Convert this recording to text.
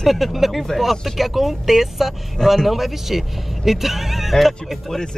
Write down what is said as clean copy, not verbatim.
Sim, ela não importa o que aconteça, ela não vai vestir. Então, É, tipo, por